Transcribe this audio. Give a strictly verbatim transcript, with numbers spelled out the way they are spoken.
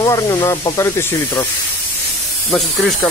Варню на полторы тысячи литров. Значит, крышка.